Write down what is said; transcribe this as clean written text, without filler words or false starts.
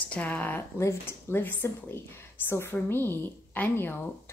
Lived simply. So for me, Ennio.